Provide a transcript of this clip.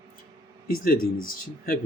İzlediğiniz için hepinize